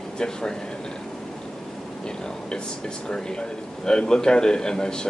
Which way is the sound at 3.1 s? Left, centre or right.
Centre.